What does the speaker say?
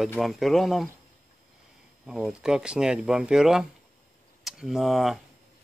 Бампера нам. Вот как снять бампера на